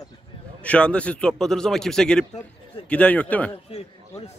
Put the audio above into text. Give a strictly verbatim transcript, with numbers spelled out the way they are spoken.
Şu anda siz topladınız ama kimse gelip giden yok değil mi? Şey, polis.